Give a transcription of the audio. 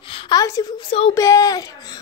I have to poop so bad.